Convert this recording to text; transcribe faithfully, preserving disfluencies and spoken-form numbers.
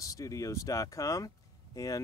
Studios dot com. And